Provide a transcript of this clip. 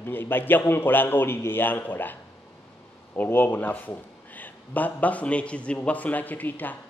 Bajja kunkola nga oli bye yankola olw'obunafu. Bafuna ekizibu, bafuna kye tuyita.